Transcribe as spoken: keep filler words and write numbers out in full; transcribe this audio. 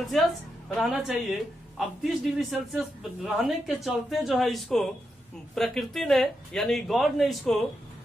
Celsius रहना चाहिए। अब तीस डिग्री सेल्सियस रहने के चलते जो है इसको प्रकृति ने यानी गॉड ने इसको।